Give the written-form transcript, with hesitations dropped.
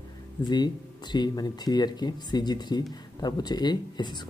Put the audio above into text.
G3 মানে 3 আর কি, CG3, তারপর হচ্ছে AS।